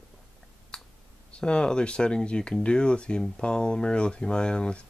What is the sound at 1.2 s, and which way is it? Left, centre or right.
Speech, centre.